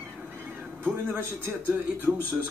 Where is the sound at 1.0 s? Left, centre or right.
Right.